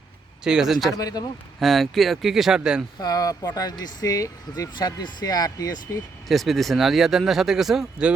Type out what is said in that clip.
ঠিক আছে। সার মেরে দেবো। হ্যাঁ, কি কি কি সার দেন? পটাশ দিচ্ছি, জিপ সার দিচ্ছি আর টিএসপি। টিএসপি দিচ্ছেন। আর ইয়া দেন না সাথে কিছু জৈব?